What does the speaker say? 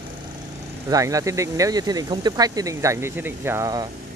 Rảnh là Thiên Định, nếu như Thiên Định không tiếp khách, Thiên Định rảnh thì Thiên Định sẽ.